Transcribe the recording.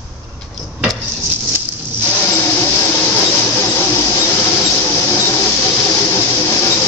(no speech)